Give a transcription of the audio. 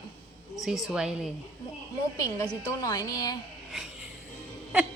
สวยๆเลย หมูปิ้งก็สิโตน้อยแหน่